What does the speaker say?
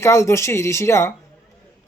ত্রিকালদর্শী ঋষিরা।